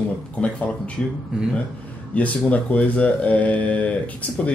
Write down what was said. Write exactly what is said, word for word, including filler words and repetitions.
Uma, como é que fala contigo, Uhum. né? E a segunda coisa é, o que que você poderia